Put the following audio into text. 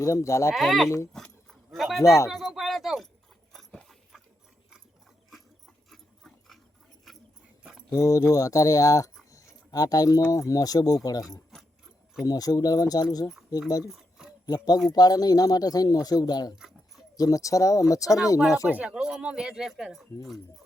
Viram Jhala family blog. તો જો અત્યારે આ ટાઈમમાં મોસો બહુ પડે છે, તો મોસો ઉડાડવાનું ચાલુ છે એક બાજુ. એટલે પગ ઉપાડે નહીં એના માટે થઈને મોસો ઉડાડે. જે મચ્છર આવે, મચ્છર નહીં, મોસો.